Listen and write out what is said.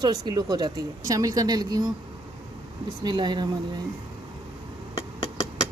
और इसकी लुक हो जाती है। शामिल करने लगी हूँ। बिस्मिल्लाहिर्रहमानिर्रहीम।